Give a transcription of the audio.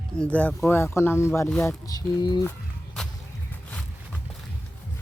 দেখো এখন আমি বাড়ি যাচ্ছি।